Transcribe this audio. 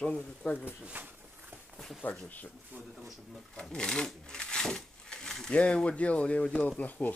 Он же так же, это так же все. Вплоть до того, чтобы на ткань. Не, ну, я его делал на холст.